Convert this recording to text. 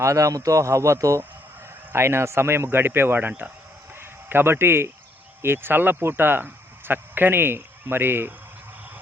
ఆదాముతో హవ్వతో ఆయన సమయం గడిపేవాడంట. కాబట్టి ఈ చల్లపూట చక్కని మరి.